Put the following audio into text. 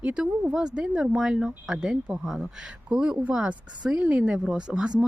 І тому у вас день нормально, а день погано. Коли у вас сильний невроз, вас